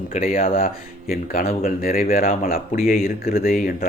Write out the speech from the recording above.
கிடையாதா? என் கனவுகள் நிறைவேறாமல் அப்படியே இருக்கிறதே என்ற.